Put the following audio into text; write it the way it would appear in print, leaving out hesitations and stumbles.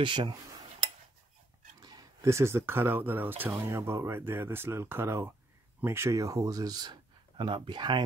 This is the cutout that I was telling you about right there, this little cutout. Make sure your hoses are not behind.